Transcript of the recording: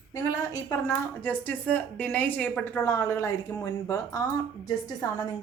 നിങ്ങൾ ഈ പറഞ്ഞ ജസ്റ്റിസ് ഡിനൈ ചെയ്യപ്പെട്ടിട്ടുള്ള ആളുകളായിരിക്കും മുൻപ്. ആ ജസ്റ്റിസാണ്.